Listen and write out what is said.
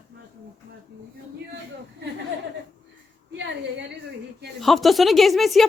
Bir araya geliyorduk heykelim. Hafta sonu gezmesi yap.